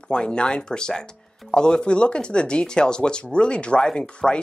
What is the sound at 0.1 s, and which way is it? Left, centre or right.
Speech, left.